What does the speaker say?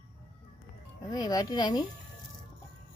তবে এবারটির আমি।